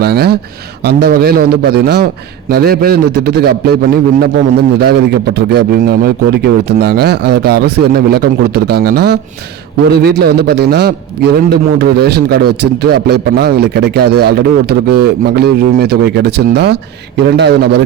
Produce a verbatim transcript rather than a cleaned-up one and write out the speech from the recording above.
அந்த வகையில் வந்து பார்த்திங்கன்னா நிறைய பேர் இந்த திட்டத்துக்கு அப்ளை பண்ணி விண்ணப்பம் வந்து நிராகரிக்கப்பட்டிருக்கு அப்படிங்கிற மாதிரி கோரிக்கை விடுத்திருந்தாங்க. அதுக்கு அரசு என்ன விளக்கம் கொடுத்துருக்காங்கன்னா, ஒரு வீட்டில் வந்து பார்த்திங்கன்னா இரண்டு மூன்று ரேஷன் கார்டு வச்சுட்டு அப்ளை பண்ணால் அவங்களுக்கு கிடைக்காது. ஆல்ரெடி ஒருத்தருக்கு மகளிர் உரிமை தொகை கிடைச்சிருந்தா இரண்டாவது நபருக்கு.